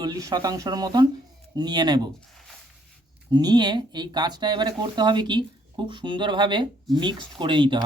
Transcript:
40%-র মতন নিয়ে নেব। নিয়ে এই কাজটা এবারে করতে হবে কি, খুব সুন্দরভাবে মিক্সড করে নিতে হবে।